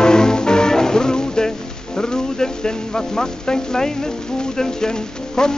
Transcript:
Trude, Trudelchen, was macht dein kleines Pudelchen? Komm.